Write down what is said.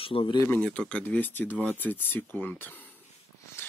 Прошло времени только 220 секунд.